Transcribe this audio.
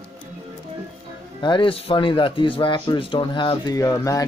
That is funny that these wrappers don't have the